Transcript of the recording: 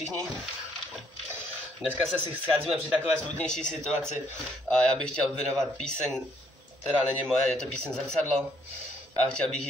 Všichni. Dneska se scházíme při takové smutnější situaci a já bych chtěl věnovat píseň, která není moje, je to píseň Zrcadlo a chtěl bych